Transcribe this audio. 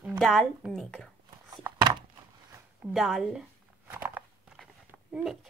Dal Negro. Sì. Dal Negro.